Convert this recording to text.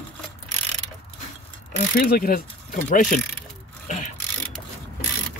It feels like it has compression.